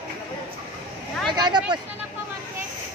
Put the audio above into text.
Magkano po? Na lang po, 120.